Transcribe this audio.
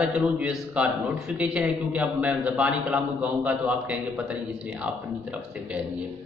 चलूँ जो इसका नोटिफिकेशन है, क्योंकि अब मैं ज़बानी कलाम को कहूँगा तो आप कहेंगे पता नहीं इसने अपनी तरफ से कह दिए।